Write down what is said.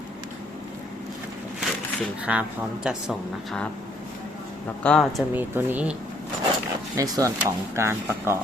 สินค้าพร้อมจัดส่งนะครับ แล้วก็จะมีตัวนี้ ในส่วนของการประกอบ